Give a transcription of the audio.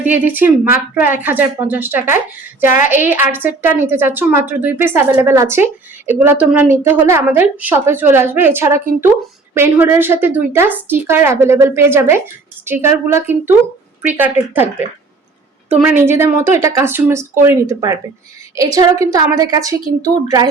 দিয়ে দিচ্ছি মাত্র 1050 টাকায়। যারা এই আর্ট সেটটা নিতে চাচ্ছ, মাত্র 2 পিস অ্যাভেলেবেল আছে। এগুলো তোমরা নিতে হলে আমাদের শপে চলে আসবে। এছাড়া কিন্তু পেন হোল্ডারের সাথে দুইটা স্টিকার অ্যাভেলেবেল পেয়ে যাবে। স্টিকারগুলো কিন্তু প্রিকাটেড থাকবে, তোমরা নিজেদের মতো এটা কাস্টমাইজ করে নিতে পারবে। এছাড়াও কিন্তু আমাদের কাছে কিন্তু ড্রাই